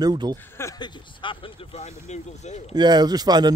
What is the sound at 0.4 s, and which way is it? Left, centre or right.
Speech, centre.